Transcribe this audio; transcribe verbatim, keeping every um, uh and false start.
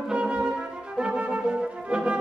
(no speech)